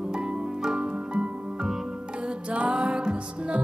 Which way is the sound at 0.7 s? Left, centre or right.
Right.